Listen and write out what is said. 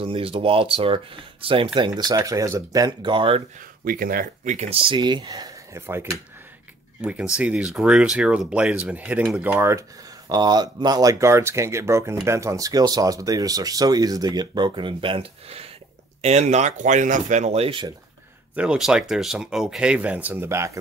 And these DeWalts are same thing. This actually has a bent guard. We can see, if I can, we can see these grooves here where the blade has been hitting the guard. Not like guards can't get broken and bent on Skilsaws, but they just are so easy to get broken and bent. And not quite enough ventilation. There looks like there's some okay vents in the back of